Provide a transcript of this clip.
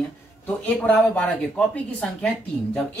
तो 1 बराबर 12 के कॉपी की संख्या है 3। जब